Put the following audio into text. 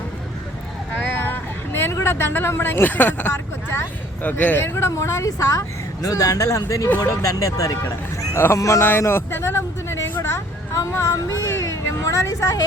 నేను కూడా దండలు అమ్మడానికి పార్క్ వచ్చా. ఓకే. నేను కూడా మోనాలిసా. నువ్వు దండలు అమ్మితే నీ ఫోటోకి దండేస్తారు ఇక్కడ. అమ్మ నాయన. దండలు అమ్ముతున్నా నేను కూడా. అమ్మ అమ్మి మోనాలిసా.